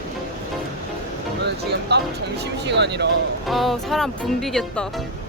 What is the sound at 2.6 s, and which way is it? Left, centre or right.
Speech, right.